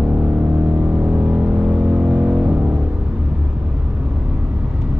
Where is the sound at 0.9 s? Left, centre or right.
Centre.